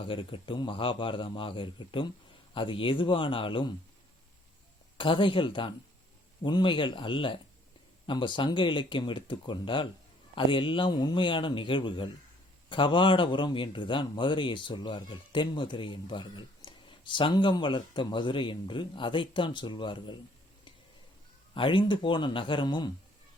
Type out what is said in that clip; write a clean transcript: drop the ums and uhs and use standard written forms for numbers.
இருக்கட்டும், மகாபாரதமாக இருக்கட்டும், அது எதுவானாலும் கதைகள் தான், உண்மைகள் அல்ல. நம்ம சங்க இலக்கியம் எடுத்துக்கொண்டால் அது எல்லாம் உண்மையான நிகழ்வுகள். கபாடபுரம் என்றுதான் மதுரையை சொல்வார்கள், தென்மதுரை என்பார்கள். சங்கம் வளர்த்த மதுரை என்று அதைத்தான் சொல்வார்கள். அழிந்து போன நகரமும்